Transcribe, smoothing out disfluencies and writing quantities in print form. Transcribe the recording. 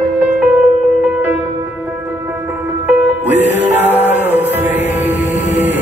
We're not afraid.